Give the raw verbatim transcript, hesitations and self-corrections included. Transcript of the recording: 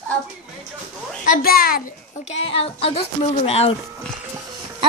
Up. I'm bad. Okay, I'll, I'll just move around.